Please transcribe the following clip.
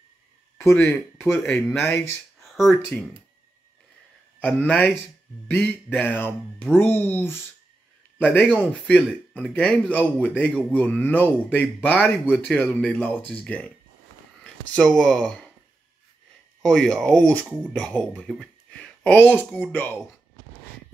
Put a nice hurting, a nice beat down, bruise. Like, they gonna feel it. When the game is over with, they will know. Their body will tell them they lost this game. So, oh yeah, old school dog, baby. Old school dog.